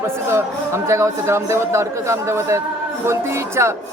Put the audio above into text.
प्रसिद्ध आमच्या गावचे ग्रामदैवत, लाडकं ग्रामदैवत आहेत. कोणतीही इच्छा.